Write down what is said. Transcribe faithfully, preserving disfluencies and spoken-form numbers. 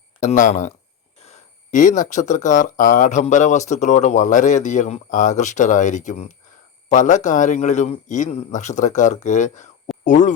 എന്നാണ്. ഈ നക്ഷത്രക്കാർ ആഡംബര വസ്തുക്കളോട് വളരെയധികം ആകൃഷ്ടരായിരിക്കും. പല കാര്യങ്ങളിലും ഈ നക്ഷത്രക്കാർക്ക് ഉൾ.